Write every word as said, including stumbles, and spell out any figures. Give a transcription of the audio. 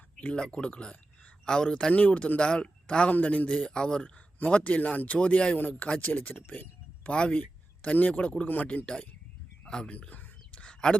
இல்லை, கொடுக்கல. அவருக்கு தண்ணி கொடுத்திருந்தால் தாகம் தணிந்து அவர் முகத்தில் நான் ஜோதியாய் உனக்கு காட்சி அளிச்சிருப்பேன். பாவி, தண்ணியை கூட கொடுக்க மாட்டேன்ட்டாய் அப்படின்னு. அடுத்து.